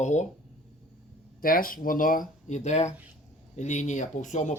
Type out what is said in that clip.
Теж воно йде лінія по всьому.